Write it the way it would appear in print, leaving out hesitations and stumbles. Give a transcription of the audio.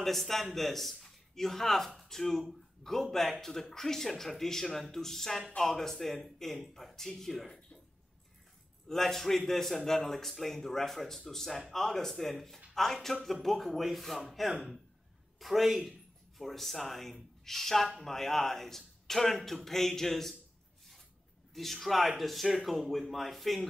Understand this, you have to go back to the Christian tradition and to St. Augustine in particular. Let's read this and then I'll explain the reference to St. Augustine. I took the book away from him, prayed for a sign, shut my eyes, turned to pages, described a circle with my finger.